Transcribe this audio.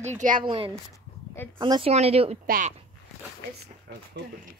Do javelin. Unless you want to do it with bat. It's I was hoping.